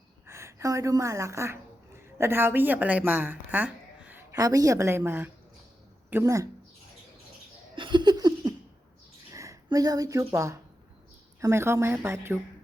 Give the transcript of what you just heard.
ทำไมดูหมารักอะ แล้วเท้าไปเหยียบอะไรมาฮะ เท้าไปเหยียบอะไรมา จุ๊บหน่อย ไม่ชอบให้จุ๊บเหรอ ทำไมเขาไม่ให้ปลาจุ๊บ?